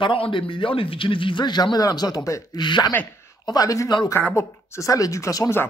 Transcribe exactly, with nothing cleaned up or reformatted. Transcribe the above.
Parents ont des millions, je ne vivrai jamais dans la maison de ton père. Jamais. On va aller vivre dans le carabot. C'est ça l'éducation nous a.